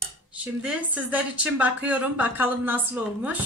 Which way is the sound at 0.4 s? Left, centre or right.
Centre.